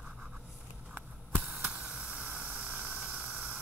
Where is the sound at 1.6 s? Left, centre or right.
Centre.